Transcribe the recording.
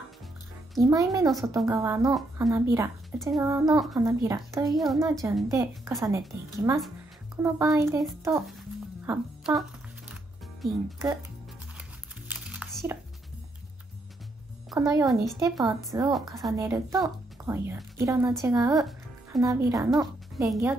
2枚目の外側の花びら、内側の花びらというような順で重ねていきます。この場合ですと、葉っぱ、ピンク、白。このようにしてパーツを重ねると、こういう色の違う花びらのレンゲを